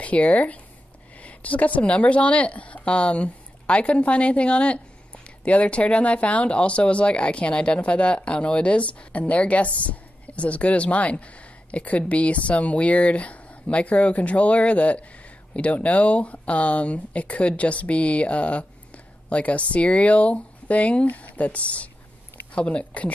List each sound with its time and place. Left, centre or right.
0.0 s speech: left